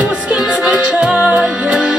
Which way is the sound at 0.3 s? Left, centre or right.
Right.